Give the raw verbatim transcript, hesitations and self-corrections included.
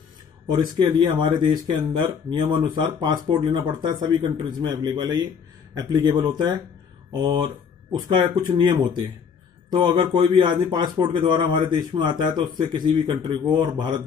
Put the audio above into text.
और इसके लिए हमारे देश के अंदर नियम अनुसार पासपोर्ट लेना पड़ता है। सभी कंट्रीज में अवेलेबल है, ये एप्लीकेबल होता है और उसका कुछ नियम होते हैं। तो अगर कोई भी आदमी पासपोर्ट के द्वारा हमारे देश में आता है तो उससे किसी भी कंट्री को और भारत।